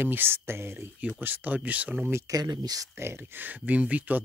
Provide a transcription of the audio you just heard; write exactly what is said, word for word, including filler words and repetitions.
Misteri. Io quest'oggi sono Michele Misteri. Vi invito a